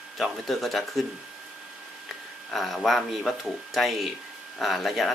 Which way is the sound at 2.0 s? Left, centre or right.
Centre.